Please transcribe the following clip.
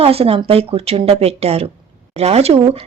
ఆసనంపై కూర్చుండబెట్టారు. రాజు.